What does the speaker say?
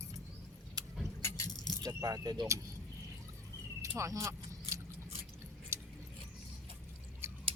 จะป่าจะดง หอนเนาะ